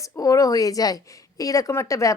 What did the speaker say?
ওরও হয়ে যায়, এইরকম একটা ব্যাপার।